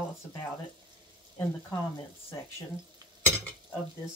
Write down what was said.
Tell us about it in the comments section of this.